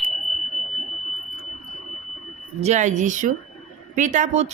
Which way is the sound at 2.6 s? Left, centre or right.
Right.